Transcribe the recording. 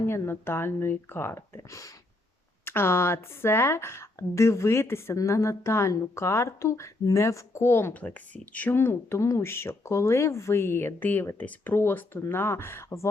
Натальної карти. Це дивитися на натальну карту не в комплексі. Чому? Тому що коли ви дивитесь просто на